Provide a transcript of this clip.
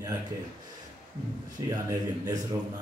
Nejaké, ja neviem, nezrovnalosti.